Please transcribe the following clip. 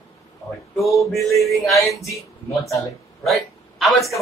હવે two believing ING નો ચાલે, right? આમ જ.